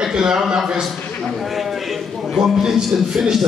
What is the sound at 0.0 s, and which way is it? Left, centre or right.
Speech, centre.